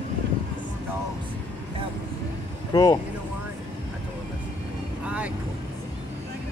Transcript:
Corn dogs, apples. Cool. You know what? I told him, I said, I cook.